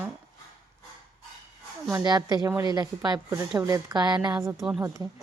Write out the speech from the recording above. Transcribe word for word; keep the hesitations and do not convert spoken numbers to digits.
म्हणजे आत्याच्या मुलीला की पाईप कुठे ठेवलेत काय, आणि हसत पण होते.